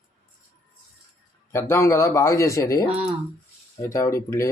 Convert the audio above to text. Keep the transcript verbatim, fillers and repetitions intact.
పెద్దాం కదా, బాగా చేసేది. ఆ. అయితే ఆవిడ ఇప్పుడు లేదు.